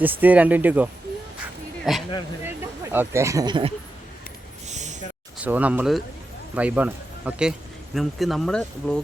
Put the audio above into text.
Just 2 minute നിൽക്കോ? Okay. So നമ്മൾ വൈബാണ്. Okay, നമുക്ക് നമ്മുടെ വ്ളോഗ്.